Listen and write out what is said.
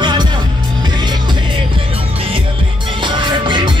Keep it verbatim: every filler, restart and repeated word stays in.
Big P M B L A D.